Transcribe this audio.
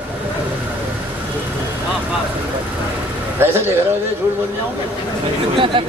ऐसे देख रहे हो झूठ बोल रहा हूँ।